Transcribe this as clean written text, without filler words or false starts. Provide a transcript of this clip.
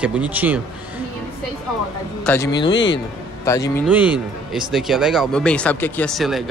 É bonitinho. 1.600, ó, tá diminuindo. Tá diminuindo. Tá diminuindo. Esse daqui é legal. Meu bem, sabe o que aqui ia ser legal?